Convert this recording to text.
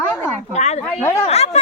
కాదు.